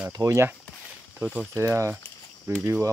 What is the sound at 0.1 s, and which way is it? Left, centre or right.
Speech, right.